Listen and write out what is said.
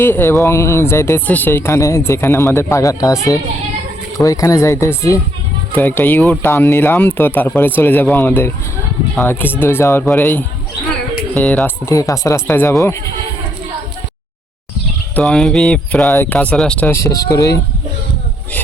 এবং যাইতেছি সেইখানে যেখানে আমাদের পাগাটা আছে, তো ওইখানে যাইতেছি। তো একটা you turn নিলাম, তো তারপরে চলে যাব আমাদের কিছু দূর যাওয়ার পরেই এই রাস্তা থেকে কাঁচা রাস্তায় যাব। তো আমি প্রায় কাঁচা রাস্তা শেষ করেই।